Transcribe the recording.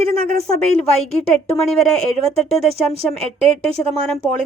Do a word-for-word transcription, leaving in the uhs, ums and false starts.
നഗരസഭയിൽ വൈകിട്ട് എട്ട് മണിവരെ എഴുപത്തെട്ട് ദശാംശം എട്ട് എട്ട് ശതമാനം പോളിംഗ്.